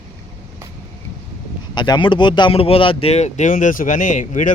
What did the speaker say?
అది అమ్ముడు పోద్దా అమ్ముడు పోదా దేవుని తెలుసు, కానీ వీడియో.